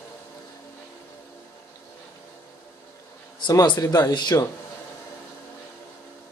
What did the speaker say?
Сама среда еще.